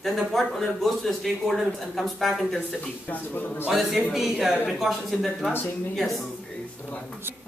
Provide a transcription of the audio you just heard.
Then the port owner goes to the stakeholder and comes back and tells the team. Or the safety precautions in the truck? Yes.